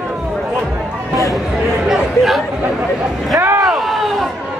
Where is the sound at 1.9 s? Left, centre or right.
Centre.